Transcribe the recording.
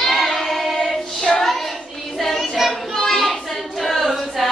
Head, shoulders, knees and toes, knees and toes.